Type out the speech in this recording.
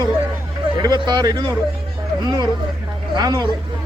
76 200 300 400.